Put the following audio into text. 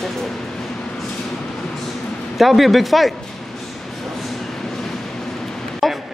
That would be a big fight.